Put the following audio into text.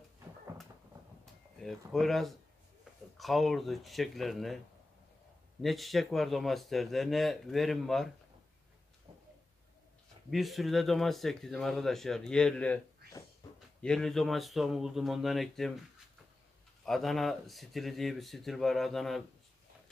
Poyraz kavurdu çiçeklerini. Ne çiçek var domateslerde ne verim var. Bir sürü de domates ekledim arkadaşlar. Yerli domates tohumu buldum, ondan ektim. Adana stili diye bir stil var. Adana.